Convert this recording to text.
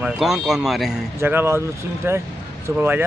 कौन कौन मारे हैं? जगह बहादुर सिंह थे सुपरवाइजर।